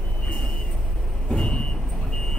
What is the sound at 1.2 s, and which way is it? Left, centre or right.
Vehicle, left.